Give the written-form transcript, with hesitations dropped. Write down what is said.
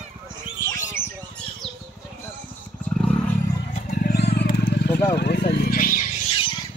होगा वो सही है।